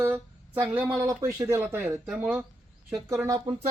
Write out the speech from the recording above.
चांगल्या मालाला पैसे द्यायला तयार आहेत. त्यामुळं शेतकऱ्यांना आपण.